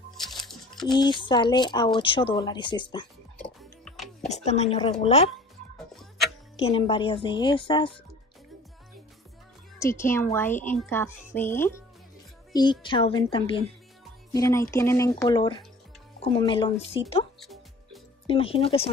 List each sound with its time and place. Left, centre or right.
0.2 s music: centre
0.8 s a woman's voice: centre
3.3 s music: centre
4.3 s speech: left
5.9 s music: centre
6.6 s a woman's voice: centre
9.8 s a woman's voice: centre
17.4 s music: centre
18.2 s speech: centre